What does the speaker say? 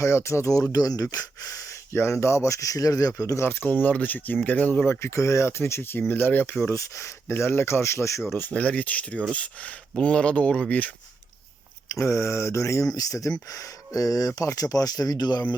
Hayatına doğru döndük. Yani daha başka şeyler de yapıyorduk. Artık onları da çekeyim. Genel olarak bir köy hayatını çekeyim. Neler yapıyoruz, nelerle karşılaşıyoruz, neler yetiştiriyoruz. Bunlara doğru bir döneyim istedim. Parça parça videolarımızı.